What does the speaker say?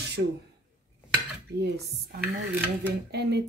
Show. Yes, I'm not removing anything.